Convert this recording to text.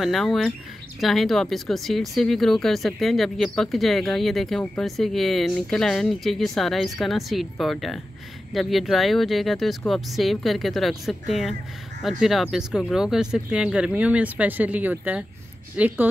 बना हुआ है। चाहें तो आप इसको सीड से भी ग्रो कर सकते हैं। जब ये पक जाएगा, ये देखें ऊपर से ये निकल आया, नीचे ये सारा इसका ना सीड पॉट है। जब ये ड्राई हो जाएगा तो इसको आप सेव करके तो रख सकते हैं और फिर आप इसको ग्रो कर सकते हैं। गर्मियों में स्पेशली होता है। एक।